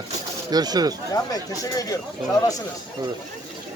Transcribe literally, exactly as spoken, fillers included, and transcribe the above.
Görüşürüz. Cihan Bey, teşekkür ediyorum. Sağ olasınız. Evet.